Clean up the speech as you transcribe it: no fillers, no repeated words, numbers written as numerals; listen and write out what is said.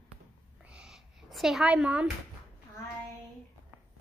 Say hi, Mom. Hi.